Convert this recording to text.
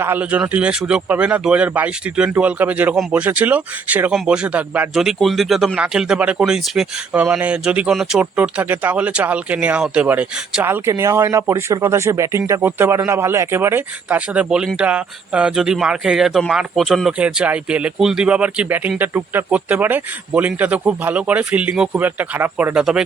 চাহালের জন্য টিমে সুযোগ পাবে না। 2022 টি-20 ওয়ার্ল্ড কাপে যেরকম বসেছিল সেরকম বসে থাকবে। আর যদি কুলদীপ যাদব না খেলতে পারে, কোনো মানে যদি কোনো চোট টোট থাকে, তাহলে চাহালকে নেওয়া হতে পারে। চাহালকে নেওয়া হয় না, পরিষ্কার কথা, সে ব্যাটিংটা করতে পারে না ভালো একেবারে, তার সাথে বোলিংটা যদি মার খেয়ে যায় তো মার প্রচণ্ড খেয়েছে আইপিএলে। কুলদীপ আবার কি ব্যাটিংটা টুকটাক করতে পারে, বোলিংটা তো খুব ভালো করে, ফিল্ডিংও খুব একটা খারাপ করে না। তবে।